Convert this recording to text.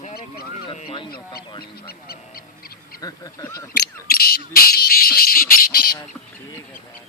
پنج نوکاں پانی لائیاں۔ ٹھیک ہے سر۔